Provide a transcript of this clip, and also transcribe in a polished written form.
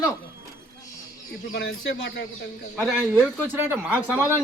ఇప్పుడు మనం ఎంతసేపు మాట్లాడుకుంటాం ఇంకా? మరి ఆయన ఏమిటికి వచ్చినంటే మాకు సమాధానం.